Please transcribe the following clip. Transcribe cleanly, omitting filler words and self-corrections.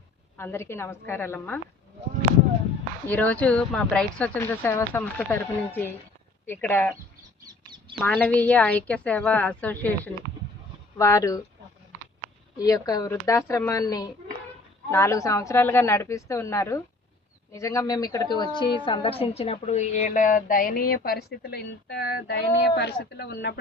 అందరికీ నమస్కారాలమ్మా. ఈరోజు మా బ్రైట్ స్వచ్ఛంద సేవా సంస్థ తరపు నుంచి ఇక్కడ మానవీయ ఐక్య సేవ అసోసియేషన్ వారు ఈ యొక్క వృద్ధాశ్రమాన్ని 4 సంవత్సరాలుగా నడిపిస్తూ ఉన్నారు. నిజంగా మేము ఇక్కడికి వచ్చి సందర్శించినప్పుడు వీళ్ళ దయనీయ పరిస్థితులు, ఇంత దయనీయ పరిస్థితుల్లో ఉన్నప్పుడు.